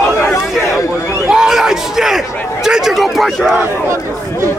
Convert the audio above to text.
All that shit! Ginger go pressure asshole!